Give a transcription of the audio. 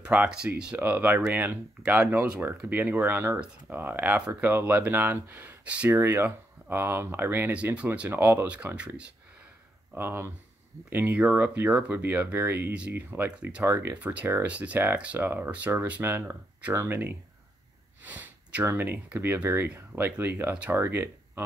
Proxies of Iran, God knows where. It could be anywhere on earth. Africa, Lebanon, Syria. Iran is influenced in all those countries. In Europe, Europe would be a very easy, likely target for terrorist attacks or servicemen, or Germany. Germany could be a very likely target.